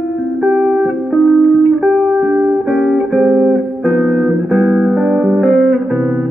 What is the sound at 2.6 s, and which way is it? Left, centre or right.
Music, centre.